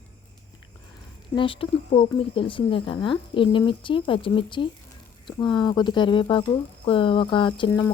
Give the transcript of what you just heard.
Next పోపు మీకు తెలిసిందే కదా, ఎండుమిర్చి, పచ్చిమిర్చి, కొద్ది కరివేపాకు, ఒక చిన్న.